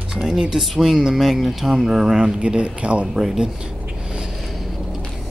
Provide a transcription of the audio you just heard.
So I need to swing the magnetometer around to get it calibrated.